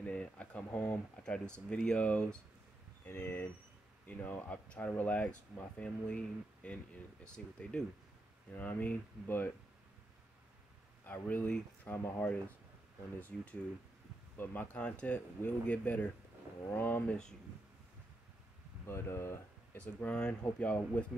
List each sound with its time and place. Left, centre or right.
0.0 s speech: centre
3.1 s speech: left; by 7.8 s centre
8.5 s speech: left
11.1 s speech: left
12.0 s speech: left
13.3 s speech: centre
14.3 s speech: left
17.1 s speech: centre
18.9 s speech: left
19.8 s speech: centre